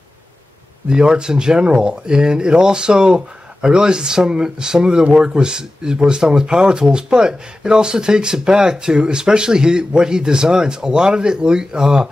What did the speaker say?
the arts in general. And it also, I realized that some of the work was done with power tools, but it also takes it back to, especially what he designs. A lot of it